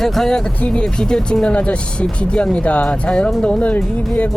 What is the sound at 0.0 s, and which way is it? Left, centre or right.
Speech, centre.